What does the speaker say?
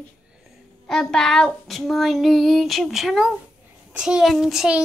about my new YouTube channel, TNT